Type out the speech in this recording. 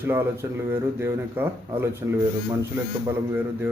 ఆలోచనలు వేరు, దేవుని యొక్క ఆలోచనలు వేరు. మనుషుల యొక్క బలం వేరు, దేవుని.